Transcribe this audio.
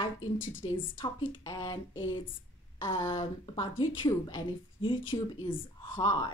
Dive into today's topic, and it's about YouTube and if YouTube is hard.